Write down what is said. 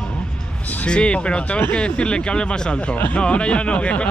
Sí, pero tengo que decirle que hable más alto. No, ahora ya no.